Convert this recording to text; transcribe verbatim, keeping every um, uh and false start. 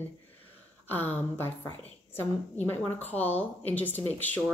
Um, by Friday. So you might wanna call and just to make sure.